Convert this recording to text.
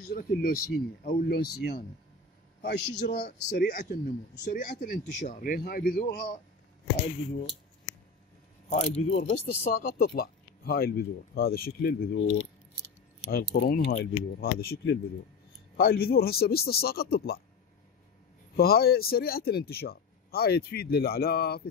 شجرة اللوسينيا أو اللونسيانا، هاي شجرة سريعة النمو وسريعة الانتشار، لأن هاي بذورها، هاي البذور بس تتساقط تطلع. هاي البذور، هذا شكل البذور، هاي القرون وهاي البذور، هذا شكل البذور. هاي البذور هسه بس تتساقط تطلع، فهاي سريعة الانتشار، هاي تفيد للأعلاف.